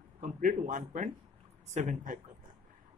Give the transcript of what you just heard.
Complete 1.75 करता है।